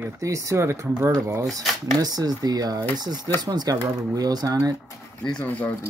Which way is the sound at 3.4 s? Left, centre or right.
Right.